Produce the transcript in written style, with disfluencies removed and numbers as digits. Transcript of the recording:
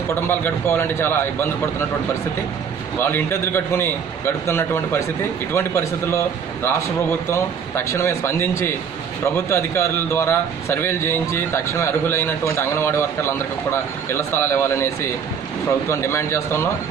కుటుంబాలు గడుపుకోవాలంటే చాలా ఇబ్బందులు పడుతున్నటువంటి పరిస్థితి, వాళ్ళు ఇంటి అద్దెలు కట్టుకుని గడుపుతున్నటువంటి పరిస్థితి. ఇటువంటి పరిస్థితుల్లో రాష్ట్ర ప్రభుత్వం తక్షణమే స్పందించి ప్రభుత్వ అధికారుల ద్వారా సర్వేలు చేయించి తక్షణమే అర్హులైనటువంటి అంగన్వాడీ వర్కర్లందరికీ కూడా ఇళ్ల స్థలాలు ఇవ్వాలనేసి ప్రభుత్వం డిమాండ్ చేస్తున్నాం.